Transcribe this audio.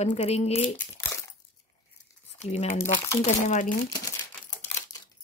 करेंगे, इसकी भी मैं अनबॉक्सिंग करने वाली हूँ।